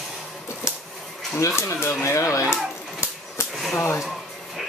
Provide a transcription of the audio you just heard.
I'm just gonna build my light. Oh.